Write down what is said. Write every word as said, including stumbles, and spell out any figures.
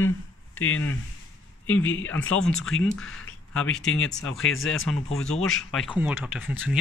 Den irgendwie ans Laufen zu kriegen, habe ich den jetzt, okay, es ist erstmal nur provisorisch, weil ich gucken wollte, ob der funktioniert.